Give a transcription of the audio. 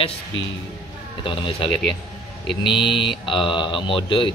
USB. Ya, teman-teman bisa lihat ya. Ini mode.